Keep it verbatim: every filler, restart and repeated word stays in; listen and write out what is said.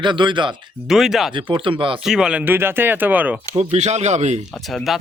এটা দুই দাঁত। দুই দাঁত? জি, প্রথম বাস। কি বলেন, দুই দাঁতে এত বড়? খুব বিশাল গাভী। আচ্ছা, দাঁত।